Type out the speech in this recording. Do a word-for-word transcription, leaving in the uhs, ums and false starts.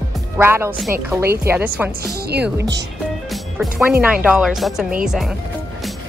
Rattlesnake Calathea. This one's huge for twenty-nine dollars. That's amazing.